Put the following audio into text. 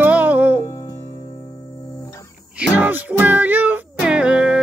Know just where you've been.